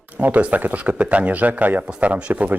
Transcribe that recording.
No to jest takie troszkę pytanie rzeka, ja postaram się powiedzieć.